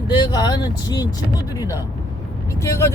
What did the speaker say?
내가 아는 지인 친구들이나 이렇게 해가지고.